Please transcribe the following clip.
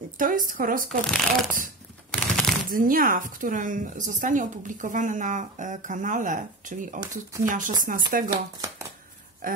To jest horoskop od dnia, w którym zostanie opublikowany na kanale, czyli od dnia 16.